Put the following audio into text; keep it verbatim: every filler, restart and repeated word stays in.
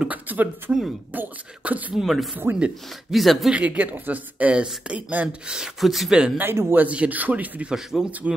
Kurz von Boss, kurz von meine Freunde. Visa reagiert auf das äh, Statement von Xavier Naidoo, wo er sich entschuldigt für die Verschwörungstheorien.